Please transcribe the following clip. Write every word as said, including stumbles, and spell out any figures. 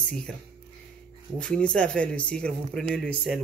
Sucre. Vous finissez à faire le sucre, vous prenez le sel.